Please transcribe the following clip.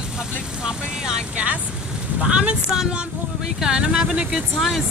Public property, I guess. But I'm in San Juan, Puerto Rico, and I'm having a good time.